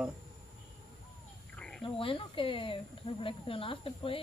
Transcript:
Lo bueno que reflexionaste, pues.